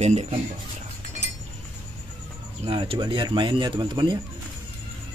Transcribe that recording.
Pendek kan. Nah, coba lihat mainnya teman-teman ya.